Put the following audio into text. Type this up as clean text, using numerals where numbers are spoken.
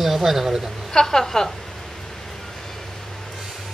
やばい流れだな。ははは。